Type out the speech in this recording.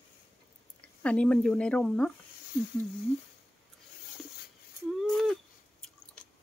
อันนี้มันอยู่ในร่มเนาะ